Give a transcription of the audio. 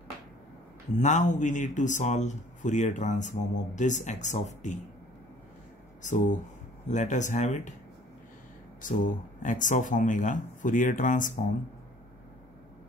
Now we need to solve Fourier transform of this x of t. So let us have it. So x of omega Fourier transform.